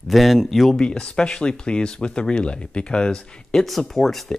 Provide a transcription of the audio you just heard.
Then you'll be especially pleased with the relay because it supports the